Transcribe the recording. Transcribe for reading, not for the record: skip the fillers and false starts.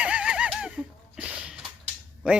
Ôi,